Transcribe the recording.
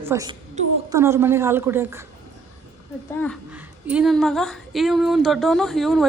First ಹೋಗ್ತಾನೆ ಅವ್ರ ಮನೆಗೆ ಹಾಲು ಕುಡಿಯೋಕೆ, ಆಯಿತಾ? ಈ ನನ್ನ ಮಗ, ಇವನು ದೊಡ್ಡವನು, ಇವನು.